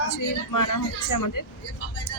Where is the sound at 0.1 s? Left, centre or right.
Left.